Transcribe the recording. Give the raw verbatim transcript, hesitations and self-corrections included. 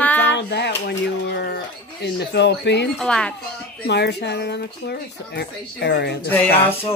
Found that when you were in the Philippines. What? Myers had it on the clearance area. They also.